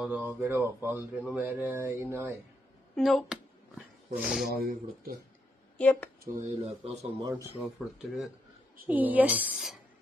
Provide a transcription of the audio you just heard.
Da blir det i hvert fall aldri noe mer inni her. Nope. For da har vi flyttet. Jepp. Så i løpet av sommeren så flytter du. Så da Yes.